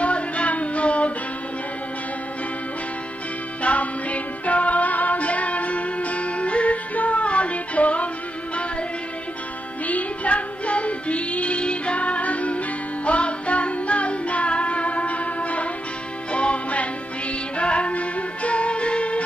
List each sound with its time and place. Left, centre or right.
0.0 s music: left
3.6 s music: left
9.8 s music: left